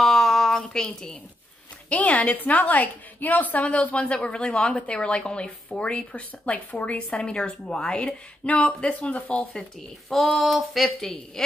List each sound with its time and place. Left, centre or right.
0.0 s a sound: centre
1.9 s a woman's voice: left
8.5 s a woman's voice: left
9.6 s speech: centre